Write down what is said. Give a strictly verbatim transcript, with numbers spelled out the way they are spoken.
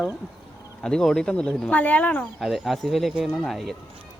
അധികം ഓടിയിട്ടൊന്നുമില്ല സിനിമ. മലയാളമാണോ? അതെ, ആസിഫ് അലിയൊക്കെയാണ് നായകൻ.